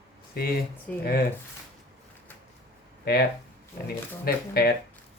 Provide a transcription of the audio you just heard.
สี่ สี่ เออ แปดอันนี้ได้แปด